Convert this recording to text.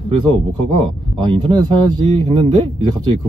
그래서 모카가 아, 인터넷에 사야지 했는데 이제 갑자기 그